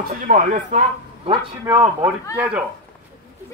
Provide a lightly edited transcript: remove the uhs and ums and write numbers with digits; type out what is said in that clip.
치지 마, 알겠어? 너 치면 머리 깨져.